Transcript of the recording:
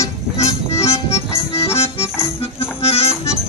(no speech)